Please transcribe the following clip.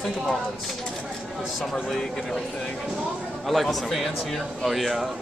Think of all this, the summer league and everything, and I like all the fans here. Oh yeah.